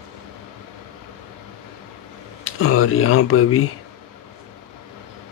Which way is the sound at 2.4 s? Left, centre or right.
Left.